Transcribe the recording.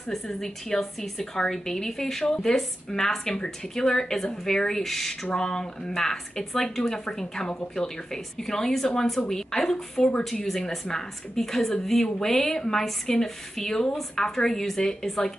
This is the TLC Sokari Babyfacial. This mask in particular is a very strong mask. It's like doing a freaking chemical peel to your face. You can only use it once a week. I look forward to using this mask because the way my skin feels after I use it is like